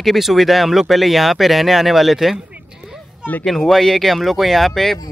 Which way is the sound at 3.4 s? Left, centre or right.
Centre.